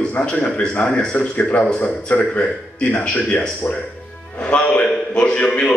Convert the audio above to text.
Značajna priznanja Srpske pravoslavne crkve i naše dijaspore. Pavle, Božjom milošću.